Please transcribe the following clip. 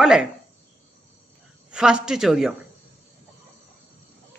അല്ലേ? ഫസ്റ്റ് ചോദ്യം.